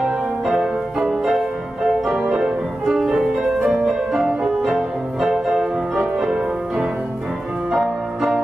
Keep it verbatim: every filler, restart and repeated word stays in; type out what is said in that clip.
(no speech)